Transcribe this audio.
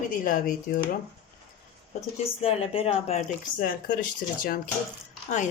De ilave ediyorum. Patateslerle beraber de güzel karıştıracağım ki aynı.